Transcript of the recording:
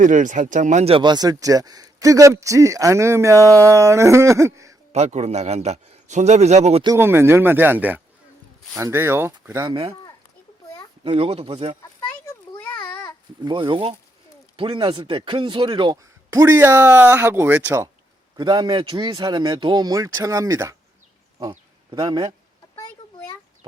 를 살짝 만져봤을 때 뜨겁지 않으면 밖으로 나간다. 손잡이 잡고 뜨거우면 열면 돼, 안 돼? 안 돼요. 그 다음에 이거 뭐야? 요것도 보세요. 아빠 이거 뭐야? 뭐 요거? 불이 났을 때 큰 소리로 불이야 하고 외쳐. 그 다음에 주위 사람의 도움을 청합니다. 그 다음에 아빠 이거 뭐야?